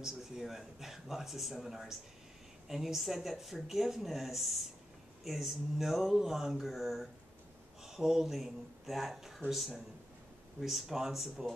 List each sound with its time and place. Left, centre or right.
0.0 s speech: centre